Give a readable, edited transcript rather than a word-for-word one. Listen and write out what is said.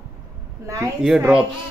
Ear drops.